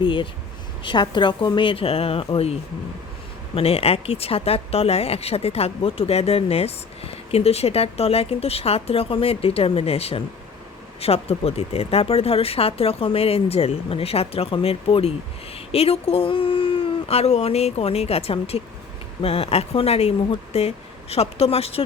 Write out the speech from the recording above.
বিয়ের 7 রকমের ওই মানে একই ছাতার তলায় একসাথে থাকবো, টুগেদারনেস, কিন্তু সেটার তলায় কিন্তু 7 রকমের ডিটারমিনেশন সপ্তপদীতে। তারপরে ধরো 7 রকমের এঞ্জেল, মানে 7 রকমের পরী, এরকম আরও অনেক অনেক আছে। আমি ঠিক এখন আর এই মুহূর্তে সপ্তম আশ্চর্য।